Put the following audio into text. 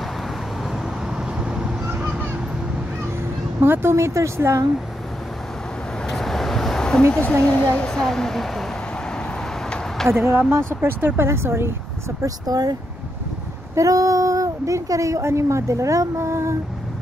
Mga 2 meters lang. 2 meters lang yung layo sa ano dito. Ah, Dollarama, Superstore pala, sorry. Superstore. Pero, din karayuan yung mga Dollarama.